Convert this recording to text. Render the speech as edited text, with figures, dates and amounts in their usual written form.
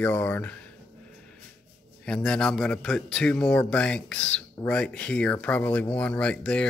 Yard. And then I'm going to put two more banks right here, probably one right there.